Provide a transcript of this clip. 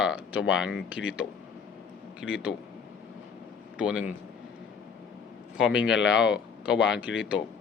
จะวางคิริโตะ คิริโตะ ตัวหนึ่ง พอมีเงินแล้วก็วางคิริโตะ